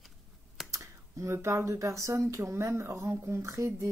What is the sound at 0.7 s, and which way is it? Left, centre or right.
Speech, right.